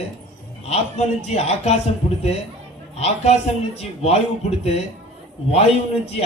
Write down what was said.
ఆత్మ నుంచి ఆకాశం పుడితే, ఆకాశం నుంచి వాయువు పుడితే, వాయువు నుంచి.